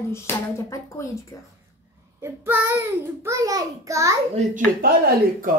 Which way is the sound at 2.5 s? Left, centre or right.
Right.